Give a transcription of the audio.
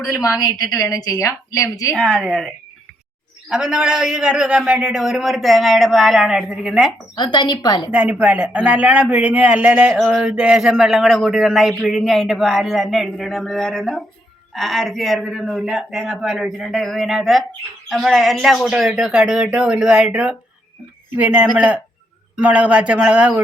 കൂടുതൽ മാങ്ങ ഇട്ടിട്ട് വേണം ചെയ്യാം, ഇല്ലേ അമ്മച്ചി? ആ, അതെ അതെ. അപ്പം നമ്മൾ ഈ കറി വെക്കാൻ വേണ്ടിയിട്ട് ഒരു മുറി തേങ്ങയുടെ പാലാണ് എടുത്തിരിക്കുന്നത്. അത് തനിപ്പാല്. തനിപ്പാൽ അത് നല്ലോണം പിഴിഞ്ഞ്, നല്ല ദേശം വെള്ളം കൂടെ കൂട്ടി നന്നായി പിഴിഞ്ഞ് അതിന്റെ പാല് തന്നെ എടുത്തിട്ടുണ്ട്. നമ്മൾ വേറെ ഒന്നും അരച്ച് ചേർത്തിട്ടൊന്നുമില്ല. തേങ്ങാപ്പാൽ ഒഴിച്ചിട്ടുണ്ട്. ഇതിനകത്ത് നമ്മൾ എല്ലാ കൂട്ടവും ഇട്ട്, കടുകിട്ട്, ഉലുവായിട്ട്, പിന്നെ നമ്മൾ മുളക്, പച്ചമുളക്.